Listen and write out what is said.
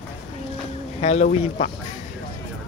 Halloween Park.